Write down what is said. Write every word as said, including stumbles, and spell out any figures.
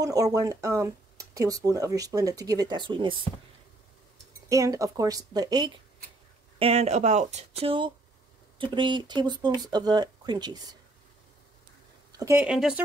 Or one um, tablespoon of your Splenda to give it that sweetness. And of course the egg, and about two to three tablespoons of the cream cheese. Okay, and just a